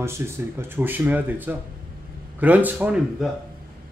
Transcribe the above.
수 있으니까 조심해야 되죠. 그런 차원입니다.